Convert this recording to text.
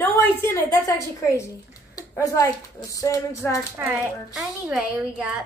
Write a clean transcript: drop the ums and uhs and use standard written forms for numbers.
No, I didn't. That's actually crazy. It was like the same exact artwork. Anyway, we got